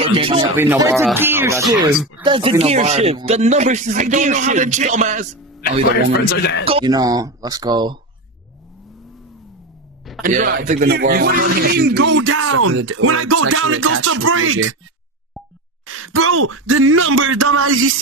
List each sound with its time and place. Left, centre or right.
0.0 s speech: right
0.6 s speech: centre; by 5.4 s right
6.2 s speech: left
6.6 s speech: centre
10.2 s speech: right
15.8 s speech: right